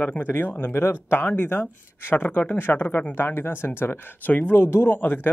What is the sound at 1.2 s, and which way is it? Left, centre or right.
Speech, left.